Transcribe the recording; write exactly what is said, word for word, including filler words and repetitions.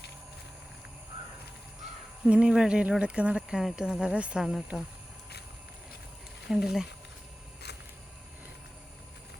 ഇങ്ങനെ ഈ വഴിയിലൂടെയൊക്കെ നടക്കാനായിട്ട് നല്ല രസമാണ് കേട്ടോ. കണ്ടില്ലേ?